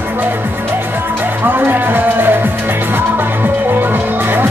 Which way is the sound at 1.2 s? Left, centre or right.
Right.